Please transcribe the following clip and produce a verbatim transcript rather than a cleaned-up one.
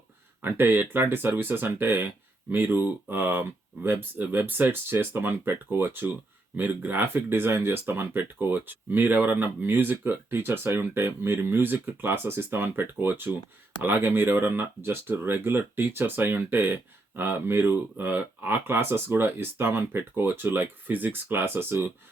అంటే ఎట్లాంటి సర్వీసెస్ అంటే మీరు వెబ్ వెబ్సైట్స్ చేస్తామని పెట్టుకోవచ్చు, మీరు గ్రాఫిక్ డిజైన్ చేస్తామని పెట్టుకోవచ్చు, మీరు ఎవరన్నా మ్యూజిక్ టీచర్స్ అయి ఉంటే మీరు మ్యూజిక్ క్లాసెస్ ఇస్తామని పెట్టుకోవచ్చు. అలాగే మీరు ఎవరన్నా just regular teachers అయి ఉంటే ఆ, మీరు ఆ, ఆ క్లాసెస్ కూడా ఇస్తామని పెట్టుకోవచ్చు, like physics classes.